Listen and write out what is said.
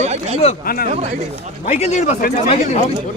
Michael తీయండి bus, Michael తీయండి.